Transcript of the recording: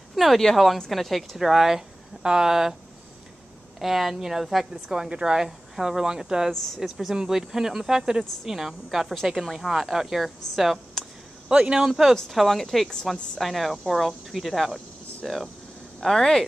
No idea how long it's going to take to dry. And, you know, the fact that it's going to dry however long it does is presumably dependent on the fact that it's, you know, godforsakenly hot out here. So, I'll let you know in the post how long it takes once I know, or I'll tweet it out. So, alright.